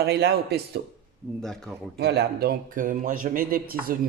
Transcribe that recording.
Au pesto. D'accord, ok. Voilà, donc moi je mets des petits oignons.